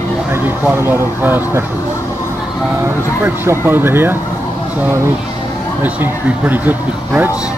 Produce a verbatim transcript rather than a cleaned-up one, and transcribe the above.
They do quite a lot of uh, specials. Uh, there's a bread shop over here, so they seem to be pretty good with breads.